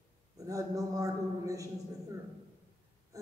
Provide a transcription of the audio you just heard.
but had no marital relations with her.